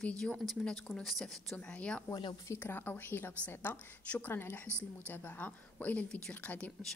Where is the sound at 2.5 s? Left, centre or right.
Left.